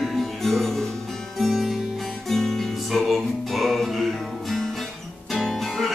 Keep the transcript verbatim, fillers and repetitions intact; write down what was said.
За лампадою.